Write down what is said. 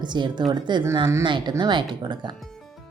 ചേർത്ത് കൊടുത്ത് ഇത് നന്നായിട്ടൊന്ന് വഴറ്റി കൊടുക്കാം.